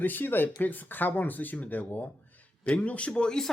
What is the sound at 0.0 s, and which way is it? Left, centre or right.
Speech, left.